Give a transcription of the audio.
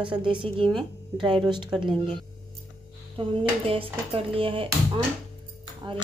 सा देसी घी में ड्राई रोस्ट कर लेंगे। तो हमने गैस को कर लिया है ऑन और।